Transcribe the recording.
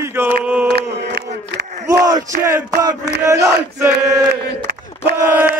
Go! Watching Banbury United!